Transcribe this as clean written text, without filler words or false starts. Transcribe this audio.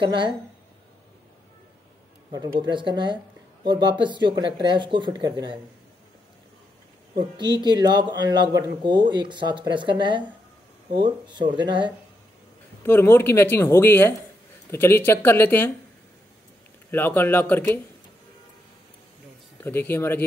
करना है, बटन को प्रेस करना है और वापस जो कनेक्टर है उसको फिट कर देना है। और की के lock unlock button को एक साथ प्रेस करना है और छोड़ देना है। तो रिमोट की मैचिंग हो गई है। तो चलिए चेक कर लेते हैं लॉक अनलॉक करके। तो देखिए हमारा।